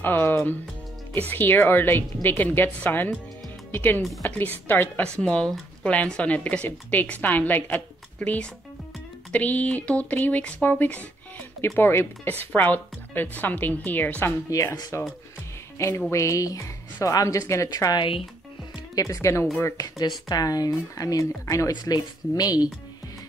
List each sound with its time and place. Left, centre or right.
0.0 s speech: left
5.0 s speech: centre
14.5 s speech: left
16.1 s speech: left
18.9 s speech: left
19.8 s speech: left
21.7 s speech: left